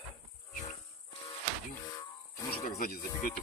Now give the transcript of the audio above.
Идем. Ты можешь так сзади забегать.